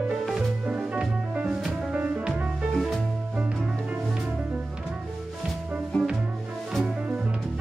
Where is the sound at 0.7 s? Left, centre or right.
Centre.